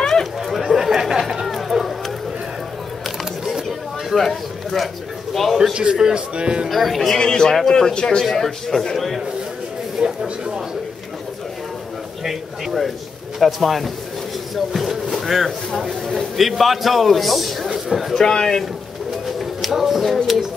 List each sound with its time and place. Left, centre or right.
0.0 s chatter: centre
0.5 s chatter: centre
1.5 s a sound: centre
4.1 s a man's voice: centre
5.6 s speech: right
6.7 s speech: centre
7.2 s a man's voice: centre
8.3 s a man's voice: centre
10.0 s speech: right
12.3 s speech: centre
18.1 s a man's voice: centre
19.2 s a sound: centre